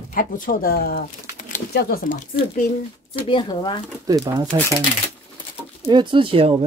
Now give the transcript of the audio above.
还不错的，叫做什么制冰盒吗？对，把它拆开嘛。因为之前我们。